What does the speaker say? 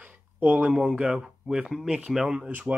All in one go with Mickey Mount as well.